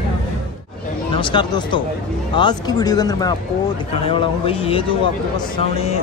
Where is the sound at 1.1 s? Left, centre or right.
Centre.